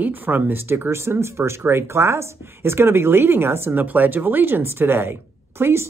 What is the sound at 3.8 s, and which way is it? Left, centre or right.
Speech, right.